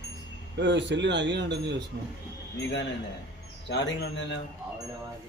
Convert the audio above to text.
ఏ cell నాకు ఏంటంటే చేస్తున్నావు? మీకానండి ఛార్జింగ్లో ఉన్నాను.